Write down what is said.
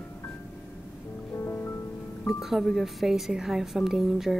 You cover your face and hide from danger.